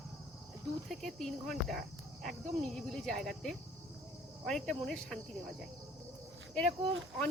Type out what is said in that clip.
2 থেকে 3 ঘন্টা একদম নিরিবিলি জায়গাতে অনেকটা মনের শান্তি নেওয়া যায়। এরকম।